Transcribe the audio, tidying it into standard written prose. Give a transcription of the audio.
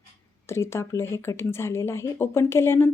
तर इथं आपलं हे कटिंग झालेलं आहे. ओपन केल्यानंतर.